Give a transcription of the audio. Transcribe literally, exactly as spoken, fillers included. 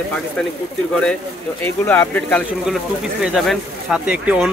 পাকিস্তানি কুর্তির ঘরে। তো এইগুলো আপডেট কালেকশনগুলো টু পিস পেয়ে যাবেন, সাথে একটি।